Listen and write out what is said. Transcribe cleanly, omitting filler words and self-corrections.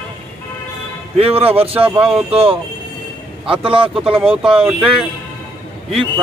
తీవ్ర వర్షాభావంతో అతలాకుతలమవుతా ఉంటే ఈ